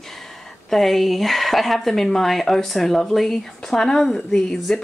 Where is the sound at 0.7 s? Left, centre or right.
Centre.